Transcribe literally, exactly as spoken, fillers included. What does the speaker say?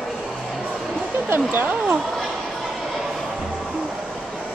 Look at them go.